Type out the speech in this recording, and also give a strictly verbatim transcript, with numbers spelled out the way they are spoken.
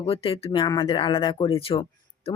জগৎ থেকে তুমি আমাদের আলাদা করেছো।